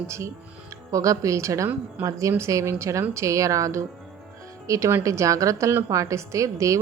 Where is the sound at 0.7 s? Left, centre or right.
Right.